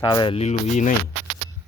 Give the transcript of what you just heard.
આવે લીલું એ નહીં.